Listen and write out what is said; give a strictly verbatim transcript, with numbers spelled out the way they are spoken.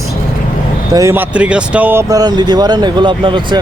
তো এই মাতৃ গাছটাও আপনারা নিতে পারেন। এগুলো আপনার হচ্ছে।